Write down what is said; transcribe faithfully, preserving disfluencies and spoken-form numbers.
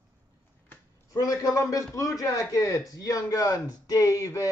For the Columbus Blue Jackets, Young Guns, David.